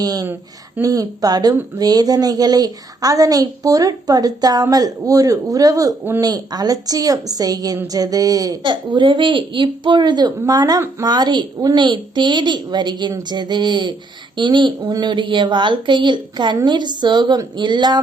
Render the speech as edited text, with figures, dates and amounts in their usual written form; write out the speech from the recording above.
நீ படும் வேதனைகளை அதனை பொருட்படுத்தாமல் ஒரு உறவு உன்னை அலட்சியம் செய்கின்றது. உறவே இப்பொழுது மனம் மாறி உன்னை தேடி வருகின்றது. இனி உன்னுடைய வாழ்க்கையில் கண்ணீர் சோகம் இல்லாமல்.